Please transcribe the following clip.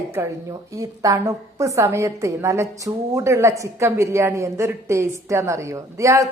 കഴിഞ്ഞു. ഈ തണുപ്പ് സമയത്ത് നല്ല ചൂടുള്ള ചിക്കൻ ബിരിയാണി എന്തൊരു ടേസ്റ്റാന്നറിയോ. ഇത് ഞാൻ